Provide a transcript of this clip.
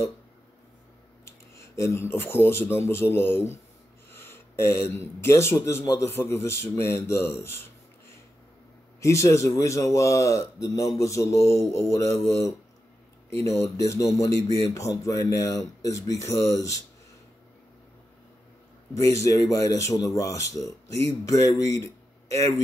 And of course, the numbers are low. And guess what this motherfucker Vince McMahon does? He says the reason why the numbers are low or whatever, you know, there's no money being pumped right now, is because basically everybody that's on the roster. He buried every